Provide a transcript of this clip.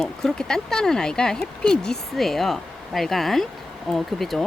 그렇게 단단한 아이가 해피니스예요. 말간 교배종.